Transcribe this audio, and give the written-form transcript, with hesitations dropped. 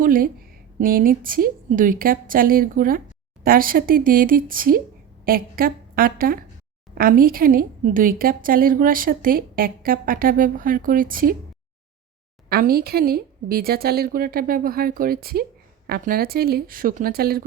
বলে নিয়ে নিচ্ছি 2 কাপ চালের গুঁড়া, তার সাথে দিয়ে দিচ্ছি 1 কাপ আটা। আমি এখানে 2 কাপ চালের গুঁড়ার সাথে 1 কাপ আটা ব্যবহার করেছি। আমি এখানে ভিজা চালের গুঁড়াটা ব্যবহার করেছি, আপনারা চাইলে শুকনো চালের।